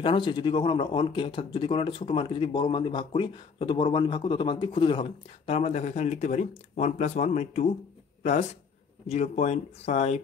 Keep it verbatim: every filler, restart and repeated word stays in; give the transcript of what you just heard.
কারণ হচ্ছে যদি কখনো আমরা ওয়ানকে অর্থাৎ যদি কোনো একটা ছোটো মানকে যদি বড় মান দিয়ে ভাগ করি, যত বড় মান দিয়ে ভাগ করি তত মানটি ক্ষুদ্রতর হবে। তাহলে আমরা দেখো এখানে লিখতে পারি one plus one মানে two plus zero point five.